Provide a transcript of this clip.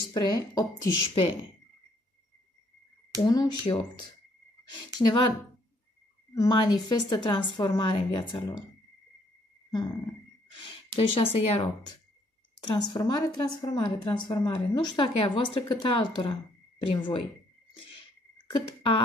18. 1 și 8. Cineva manifestă transformare în viața lor. 2, 6, iar 8. Transformare, transformare, transformare. Nu știu dacă e a voastră, cât a altora prin voi. Cât a